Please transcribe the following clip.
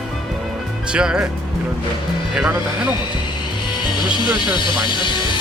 지하에 이런 이제 배관을 다 해놓은 거죠. 그래서 신도시에서 많이 합니다.